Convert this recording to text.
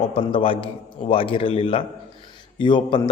ಒಪ್ಪಂದವಾಗಿರಲಿಲ್ಲ. ಈ ಒಪ್ಪಂದ.